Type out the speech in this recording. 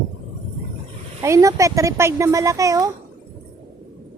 Ayun no, petrified na malaki oh.